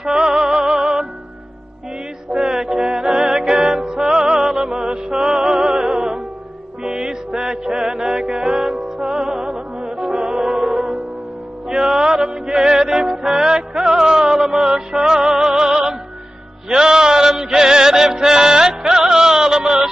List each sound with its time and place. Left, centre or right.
0.0 s music: centre
2.4 s music: centre